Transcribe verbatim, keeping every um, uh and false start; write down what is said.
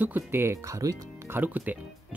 薄くて軽い、軽くて。